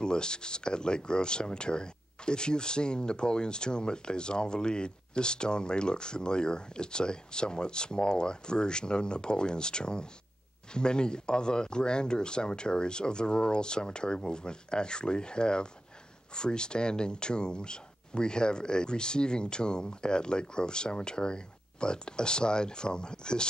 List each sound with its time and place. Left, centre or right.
0.0 s speech: left